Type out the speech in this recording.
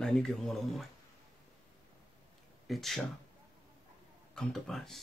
Na anyị ga-enwere onwe. It shall come to pass.